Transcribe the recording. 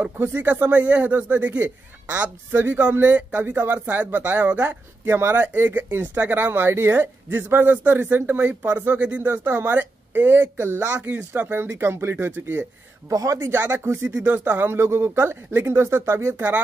और खुशी का समय ये है दोस्तों, देखिए आप सभी को हमने कभी कभार शायद बताया होगा कि हमारा एक इंस्टाग्राम आईडी है जिस पर दोस्तों रिसेंट में ही परसों के दिन दोस्तों हमारे 1 लाख Insta family complete हो चुकी है। बहुत ही ज्यादा खुशी थी दोस्तों हम लोगों को कल, लेकिन दोस्तों तबीयत खराब।